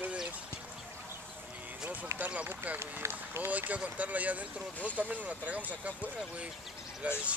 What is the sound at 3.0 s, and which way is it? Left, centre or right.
Speech, right.